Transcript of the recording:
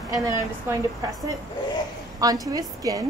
And then I'm just going to press it onto his skin.